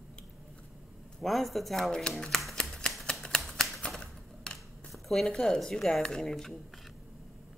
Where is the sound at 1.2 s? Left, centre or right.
Centre.